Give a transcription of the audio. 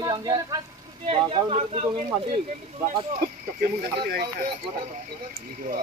Bagal dong mande, bagal.